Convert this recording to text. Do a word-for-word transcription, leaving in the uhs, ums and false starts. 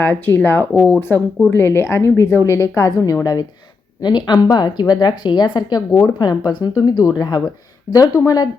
चिला, oats, अंकुरलेले आणि भिजवलेले काजू निवडावेत आणि आंबा किंवा द्राक्षे यासारख्या गोड फळांपासून तुम्ही दूर राहावं. जर तुम्हाला.